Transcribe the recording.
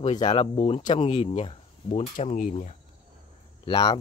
Với giá là 400.000 nha, 400.000 nha. Lá.